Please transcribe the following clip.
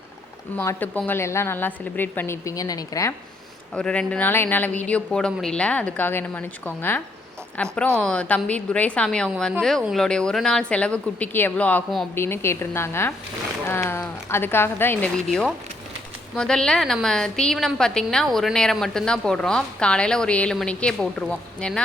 மாட்டுப்பொங்கல் எல்லாம் நல்லா செலிப்ரேட் பண்ணியிருப்பீங்கன்னு நினைக்கிறேன். ஒரு 2 நாளாக என்னால் வீடியோ போட முடியல, அதுக்காக என்ன மன்னிச்சுக்கோங்க. அப்புறம் தம்பி துரைசாமி அவங்க வந்து உங்களுடைய ஒரு நாள் செலவு குட்டிக்கு எவ்வளோ ஆகும் அப்படின்னு கேட்டிருந்தாங்க. அதுக்காக தான் இந்த வீடியோ. முதல்ல நம்ம தீவனம் பார்த்திங்கன்னா ஒரு நேரம் மட்டும்தான் போடுறோம். காலையில் ஒரு 7 மணிக்கே போட்டுருவோம். ஏன்னா